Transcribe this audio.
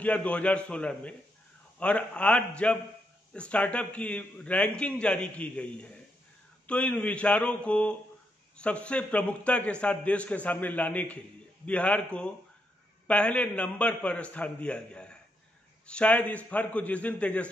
किया 2016 में, और आज जब स्टार्टअप की रैंकिंग जारी की गई है तो इन विचारों को सबसे प्रमुखता के साथ देश के सामने लाने के लिए बिहार को पहले नंबर पर स्थान दिया गया है। शायद इस फर्क को जिस दिन तेजस्वी।